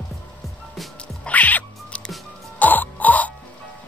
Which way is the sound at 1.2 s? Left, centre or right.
Left.